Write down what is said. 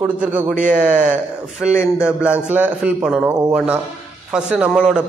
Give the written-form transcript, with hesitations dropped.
கொடுத்துருக்கக்கூடிய fill in the பிளாங்க்ஸில் fill பண்ணணும் ஒவ்வொன்றா. ஃபஸ்ட்டு நம்மளோட.